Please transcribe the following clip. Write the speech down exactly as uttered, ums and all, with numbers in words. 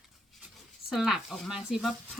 สลัดออกมาสิว่า